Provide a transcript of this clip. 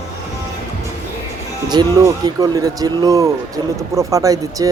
জিল্লু কি করলি রে জিল্লু, জিল্লু তো পুরো ফাটাই দিচ্ছে।